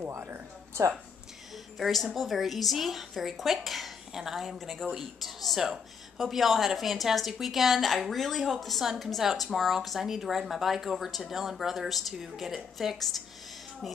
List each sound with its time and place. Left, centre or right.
0.3 s speech: right
1.8 s a woman's voice: centre
4.6 s a woman's voice: centre